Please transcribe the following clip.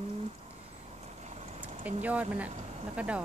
เป็นยอดมันอะแล้วก็ดอก